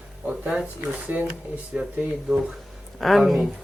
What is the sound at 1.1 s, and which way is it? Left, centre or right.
Speech, right.